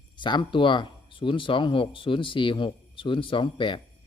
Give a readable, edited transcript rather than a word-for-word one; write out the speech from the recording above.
3 ตัว 026 046 028